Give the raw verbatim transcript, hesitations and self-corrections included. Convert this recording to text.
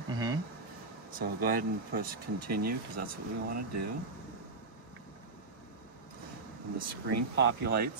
Mm-hmm. So we'll go ahead and push continue because that's what we want to do. And the screen populates.